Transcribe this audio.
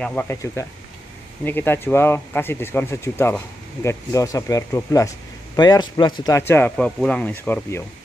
Yang pakai juga. Ini kita jual kasih diskon sejuta lah, nggak usah bayar 12, bayar 11 juta aja bawa pulang nih Scorpio.